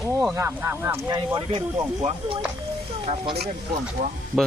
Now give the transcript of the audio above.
โอ้งามงามงามใหญ่บริเวณกว้างขวาง ครับบริเวณกว้างขวาง เบิ่ง